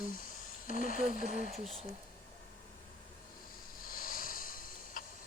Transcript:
Noob öldürücüsü.